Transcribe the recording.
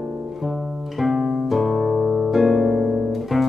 (no speech)